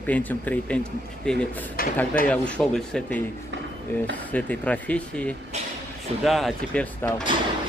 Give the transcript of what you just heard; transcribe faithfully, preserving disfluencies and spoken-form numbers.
Pentium три, Pentium четыре. И тогда я ушел из этой, э, с этой профессии сюда, а теперь стал.